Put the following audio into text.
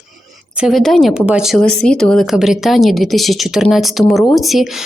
Це видання побачило світ у Великобританії у 2014 році.